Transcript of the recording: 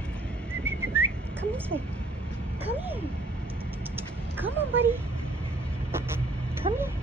Come this way. Come here. Come on, buddy. Come here.